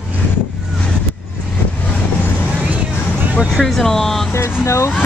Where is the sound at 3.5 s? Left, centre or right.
Centre.